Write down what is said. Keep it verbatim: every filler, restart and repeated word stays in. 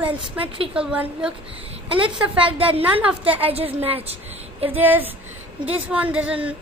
And symmetrical one. Look, and it's the fact that none of the edges match. If there's this one doesn't.